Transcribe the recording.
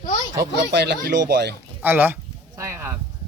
เขาไปหลักกิโลบ่อย อ้าวเหรอ ใช่ครับ